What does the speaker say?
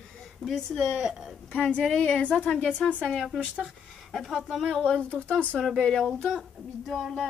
Biz pencereyi zaten geçen sene yapmıştık. Patlama olduktan sonra böyle oldu. Duvarlar.